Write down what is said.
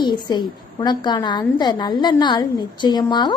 செய். உனக்கான அந்த நல்ல நாள் நிச்சயமாக.